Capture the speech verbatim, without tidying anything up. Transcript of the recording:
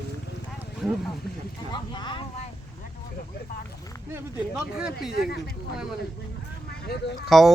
เนี่ยพี่ติ๋มต้นห้าปีเองดิทำไมมัน เขา